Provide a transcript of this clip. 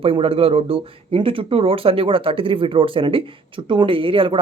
33 అడుగుల రోడ్డు. ఇంటి చుట్టూ రోడ్స్ అన్నీ కూడా 33 ఫీట్ రోడ్స్ ఏనండి. చుట్టూ ఉండే ఏరియాలు కూడా.